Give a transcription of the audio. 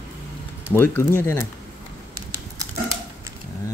Mới cứng như thế này.